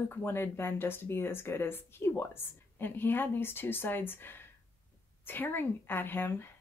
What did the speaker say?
Luke wanted Ben just to be as good as he was. And he had these two sides tearing at him.